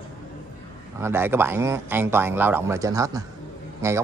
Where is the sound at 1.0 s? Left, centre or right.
Centre.